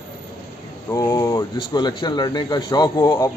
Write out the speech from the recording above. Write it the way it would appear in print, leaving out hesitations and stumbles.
तो जिसको इलेक्शन लड़ने का शौक़ हो, अब।